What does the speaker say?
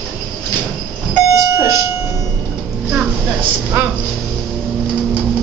Just push. Not this.